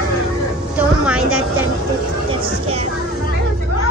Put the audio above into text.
Don't mind that dentist scare.